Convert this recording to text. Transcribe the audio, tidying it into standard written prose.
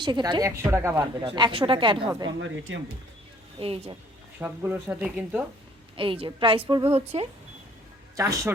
সেক্ষেত্রে 100 টাকা বাড়বে। 100 টাকা অ্যাড হবে। বাংলার ATM booth. এই যে সবগুলোর সাথে কিন্তু এই যে প্রাইস পড়বে হচ্ছে 400।